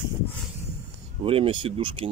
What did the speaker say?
Время сидушки.